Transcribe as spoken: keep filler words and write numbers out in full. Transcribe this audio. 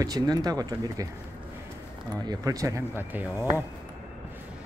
짓는다고 좀 이렇게 어, 예, 벌채를 한 것 같아요.